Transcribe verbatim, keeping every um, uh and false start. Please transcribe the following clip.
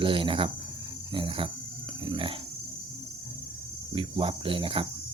เลยนะครับ เนี่ยนะครับเห็นไหม วิบวับเลยนะครับ